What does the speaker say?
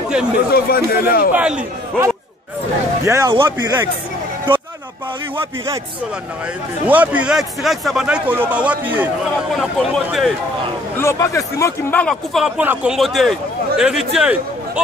Tembe. Mibali. Yaya, wapi Rex? Toza na Paris, wapi Rex? Wapi Rex? Rex abandaki koloba, wapi ye? Mpo na Kongo te. Lobaka Simon Kimbangu akufaka mpo na Kongo te. Héritier.